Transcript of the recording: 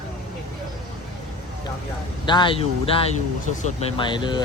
ได้อยู่ได้อยู่สดๆ ใหม่ๆ เลย